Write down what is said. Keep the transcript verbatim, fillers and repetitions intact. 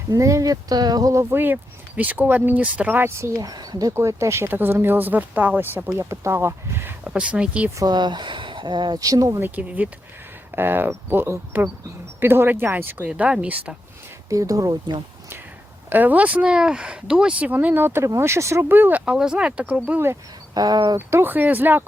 Не від е, голови військової адміністрації, до якої теж, я так зрозуміла, зверталася, бо я питала представників е, е, чиновників від е, по- п- Підгороднянської, да, міста Підгороднього. Е, Власне, досі вони не отримали. Вони щось робили, але, знаєте, так робили е, трохи злякано.